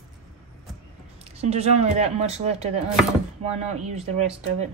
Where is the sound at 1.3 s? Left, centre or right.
Centre.